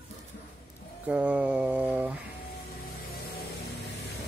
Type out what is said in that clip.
Ke.